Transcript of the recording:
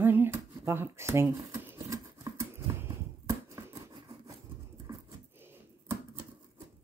Unboxing.